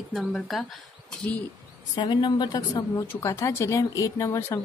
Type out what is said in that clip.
Number का 3 7 number तक सम हो चुका था। चलिए हम 8 नंबर सम।